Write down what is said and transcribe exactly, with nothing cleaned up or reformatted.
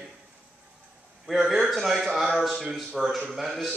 We are here tonight to honor our students for our tremendous